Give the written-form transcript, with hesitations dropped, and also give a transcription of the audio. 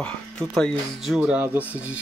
Tutaj jest dziura dosyć